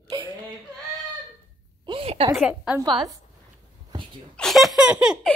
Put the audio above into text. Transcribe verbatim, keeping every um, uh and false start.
Raven! Okay, unpause. What'd you do?